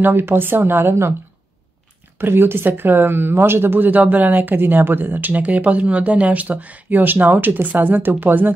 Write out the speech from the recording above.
Novi posao, naravno, prvi utisak može da bude dobar, a nekad i ne bude. Znači, nekad je potrebno da nešto još naučite, saznate, upoznate.